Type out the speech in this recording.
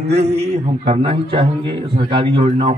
ही, हम करना ही चाहेंगे। सरकारी योजनाओं।